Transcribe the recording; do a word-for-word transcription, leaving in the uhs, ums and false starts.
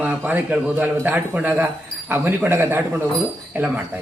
ಪಾದ ಕೇಳ್ಬೋದು, ಅಲ್ಲಿ ದಾಟ್ಕೊಂಡಾಗ ಆ ಮನಿಕೊಂಡಾಗ ದಾಟ್ಕೊಂಡು ಹೋಗೋದು ಎಲ್ಲ ಮಾಡ್ತಾ.